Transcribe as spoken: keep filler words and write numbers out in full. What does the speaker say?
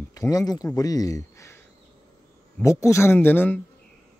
동양종 꿀벌이 먹고 사는 데는